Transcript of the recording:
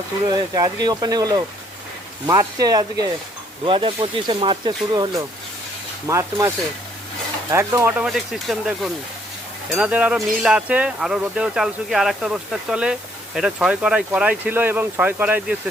শুরু হয়েছে, আজকেই ওপেনিং হলো মার্চে, আজকে 2025-এ মার্চে শুরু হলো, মার্চ মাসে। একদম অটোমেটিক সিস্টেম দেখুন। এনাদের আরও মিল আছে, আরও রোদেও চাল শুকিয়ে আর একটা রোস্টার চলে। এটা 6 কড়াই কড়াই ছিল এবং 6 কড়াই দিয়ে।